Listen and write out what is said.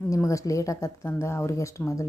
ನಿಮ್ಗೆ ಅಷ್ಟು ಲೇಟ್ ಆಕತ್ತಂದು ಅವ್ರಿಗೆ ಅಷ್ಟು ಮೊದಲು.